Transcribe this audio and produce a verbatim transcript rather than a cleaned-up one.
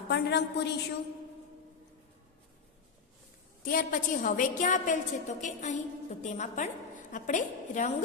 પણ રંગ પૂરીશું. ત્યાર પછી હવે ક્યાં આપેલ છે? તો કે અહીં, તો તેમાં પણ આપણે રંગ.